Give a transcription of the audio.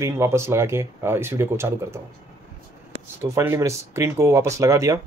Screen वापस लगा के इस वीडियो को चालू करता हूँ। तो फाइनली मैंने स्क्रीन को वापस लगा दिया।